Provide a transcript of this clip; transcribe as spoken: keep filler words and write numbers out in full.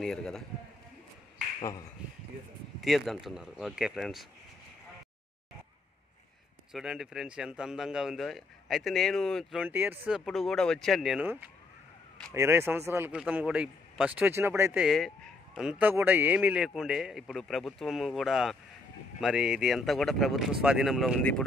Year కదా, తీయద్దు అంటున్నారు. Okay friends, చూడండి ఫ్రెండ్స్ ఎంత అందంగా ఉందో. అయితే నేను ట్వంటీ ఇయర్స్ అప్పుడు కూడా వచ్చాను. నేను ఇరవై సంవత్సరాల క్రితం కూడా ఫస్ట్ వచ్చినప్పుడైతే అంతా కూడా ఏమీ లేకుండే. ఇప్పుడు ప్రభుత్వం కూడా మరి ఇది అంతా కూడా ప్రభుత్వ స్వాధీనంలో ఉంది ఇప్పుడు.